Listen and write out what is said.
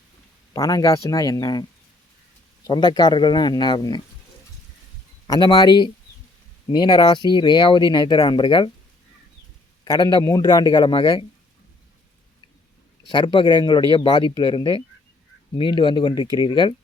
பணம் காசுனா என்ன, சொந்தக்காரர்கள்னால் என்ன அப்படின்னு. அந்த மாதிரி மீனராசி ரேவதி நட்சத்திர அன்பர்கள் கடந்த 3 ஆண்டு காலமாக சர்ப்ப கிரகங்களுடைய பாதிப்பிலிருந்து மீண்டு வந்து கொண்டிருக்கிறீர்கள்.